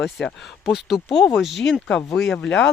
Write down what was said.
Поступово жінка виявляла.